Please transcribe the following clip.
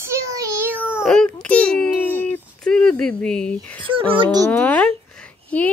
Okay, Churu दीदी। और ये।